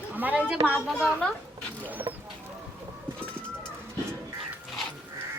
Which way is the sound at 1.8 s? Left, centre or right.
Right.